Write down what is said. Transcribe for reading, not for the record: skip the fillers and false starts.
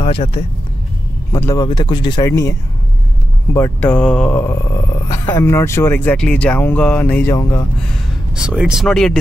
कहाँ जाते हैं, मतलब अभी तक कुछ डिसाइड नहीं है, but I am not sure exactly जाऊँगा नहीं जाऊँगा, so it's not yet.